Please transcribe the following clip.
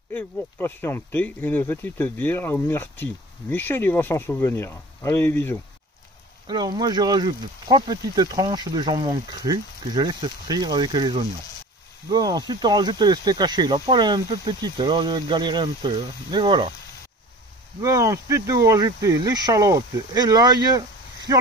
Et pour patienter, une petite bière au myrtille. Michel, il va s'en souvenir. Allez, bisous. Alors moi, je rajoute trois petites tranches de jambon cru que je laisse frire avec les oignons. Bon, ensuite on rajoute les steaks hachés. La poêle est un peu petite, alors je vais galérer un peu, hein. Mais voilà. Bon, ensuite vous rajoutez l'échalote et l'ail sur